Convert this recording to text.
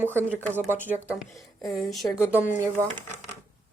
Henryka zobaczyć, jak tam się jego dom miewa.